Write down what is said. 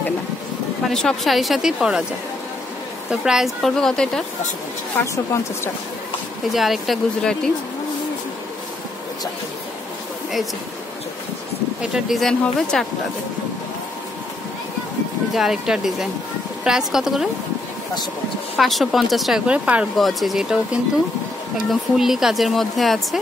না, মানে সব শাড়ির সাথেই পরা যায়। তো প্রাইস পড়বে কত এটা? 550 টাকা। এই যে আরেকটা গুজরাটি, এই যে এটার ডিজাইন হবে চারটা। এই যে আরেকটা ডিজাইন, প্রাইস কত করে? 550 টাকা করে পার গজ। এই যে এটাও কিন্তু একদম ফুললি কাজের মধ্যে আছে।